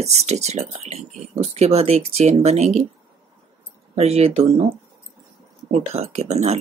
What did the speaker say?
Stitch लगा लेंगे। उसके बाद एक चेन बनेगी और ये दोनों उठा के बना।